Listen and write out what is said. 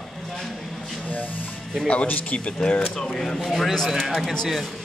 Yeah. I would just keep it there. Where is it? I can see it.